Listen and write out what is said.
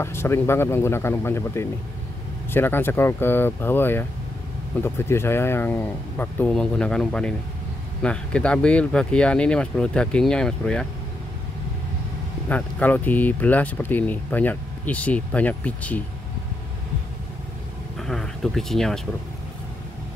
Sering banget menggunakan umpan seperti ini. Silakan scroll ke bawah ya untuk video saya yang waktu menggunakan umpan ini. Nah, kita ambil bagian ini Mas Bro, dagingnya ya Mas Bro ya. Nah, kalau dibelah seperti ini, banyak isi, banyak biji. Nah, itu bijinya Mas Bro.